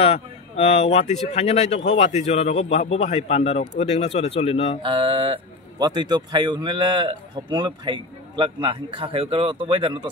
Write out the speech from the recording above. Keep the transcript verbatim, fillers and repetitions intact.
Wati si phanya nai tongkho wati jora rogo bo bahai panda rok o dengna chole chole no. Watui to phaio hinle hopong le phai lak na hin kha khayo karo to weather no to.